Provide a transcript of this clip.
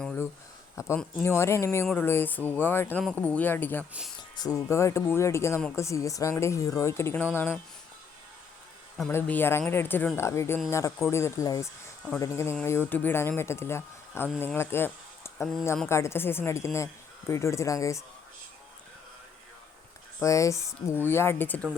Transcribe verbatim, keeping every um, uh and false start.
ഉള്ളൂ. അപ്പം ഇനി ഓരോ എനിമിയും കൂടെ ഉള്ളൂ. സുഖമായിട്ട് നമുക്ക് ബൂയ അടിക്കാം, സുഖമായിട്ട് ബൂയ അടിക്കാം. നമുക്ക് C S ranked heroic അടിക്കണമെന്നാണ്. നമ്മൾ B R ranked അടിച്ചിട്ടുണ്ട്. ആ വീഡിയോ ഒന്നും ഞാൻ റെക്കോർഡ് ചെയ്തിട്ടില്ല ഗൈസ്. അതുകൊണ്ട് എനിക്ക് നിങ്ങൾ യൂട്യൂബിൽ ഇടാനും പറ്റത്തില്ല. അത് നിങ്ങളൊക്കെ നമുക്ക് അടുത്ത സീസൺ അടിക്കുന്ന വീഡിയോ എടുത്തിടാം ഗൈസ്. അപ്പോൾ ഗൈസ്, ബൂയ അടിച്ചിട്ടുണ്ട്.